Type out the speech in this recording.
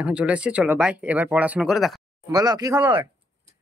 এখন চলে এসেছি, চলো বাই, এবার পড়াশোনা করে দেখা। বলো কি খবর?